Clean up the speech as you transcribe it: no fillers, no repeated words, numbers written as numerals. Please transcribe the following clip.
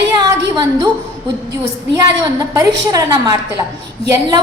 ಸರಿಯಾಗಿ ಒಂದು ಪರೀಕ್ಷೆಗಳನ್ನು ಮಾಡ್ತಿಲ್ಲ. ಎಲ್ಲ.